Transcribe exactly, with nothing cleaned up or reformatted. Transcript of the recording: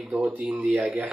दो तीन दिया गया है।